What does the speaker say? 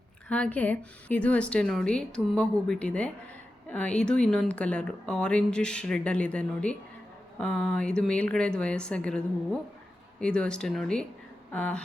ಹಾಗೆ ಇದು ಅಷ್ಟೇ ನೋಡಿ, ತುಂಬ ಹೂ ಬಿಟ್ಟಿದೆ. ಇದು ಇನ್ನೊಂದು ಕಲರು ಆರೆಂಜಿಶ್ ರೆಡ್ಡಲ್ಲಿದೆ ನೋಡಿ. ಇದು ಮೇಲ್ಗಡೆದು ವಯಸ್ಸಾಗಿರೋದು ಹೂವು. ಇದು ಅಷ್ಟೇ ನೋಡಿ.